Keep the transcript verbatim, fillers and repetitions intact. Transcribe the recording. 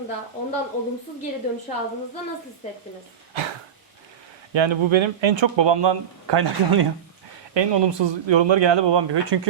Ondan olumsuz geri dönüşü aldığınızda nasıl hissettiniz? Yani bu benim en çok babamdan kaynaklanıyor. En olumsuz yorumları genelde babam yapıyor. Çünkü